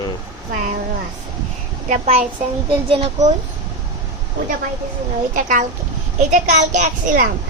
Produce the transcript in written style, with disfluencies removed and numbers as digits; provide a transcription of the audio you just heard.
ফায়ারও আছে। এটা পায়ের স্যান্ডেল যেন কই, ওইটা পাইতেছি না। এটা কালকে আঁকছিলাম।